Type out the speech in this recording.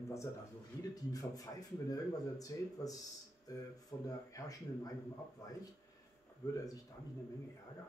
Was er da so redet, die ihn verpfeifen, wenn er irgendwas erzählt, was von der herrschenden Meinung abweicht, würde er sich da nicht eine Menge Ärger